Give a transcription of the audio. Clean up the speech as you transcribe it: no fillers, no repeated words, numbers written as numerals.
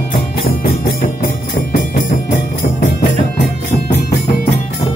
(no speech)